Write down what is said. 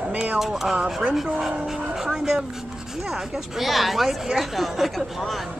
Male brindle, kind of, yeah, I guess brindle and white. Brindle, like a blonde.